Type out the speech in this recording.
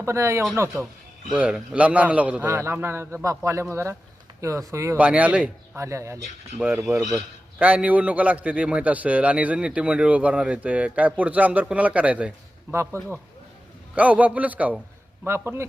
पण एवढं नव्हतं. बर, लांब नाणं लागत होतं. हा, लांब नाही, बापू आल्यामुळे जरा सोयी. पाणी आलंय? आले आले. बर बर बर काय निवडणुका लागते ते माहित असेल आणि जर नेते मंडळी उभारणार आहे, काय पुढचा आमदार कुणाला करायचं आहे? बापच हो. का हो, बापूलच का हो? बापून मी.